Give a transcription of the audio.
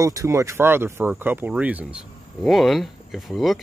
Go too much farther for a couple reasons. One, if we look